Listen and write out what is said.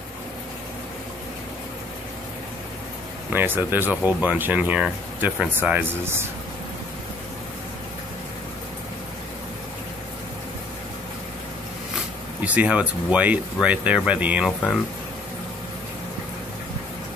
Like I said, there's a whole bunch in here, different sizes. You see how it's white right there by the anal fin?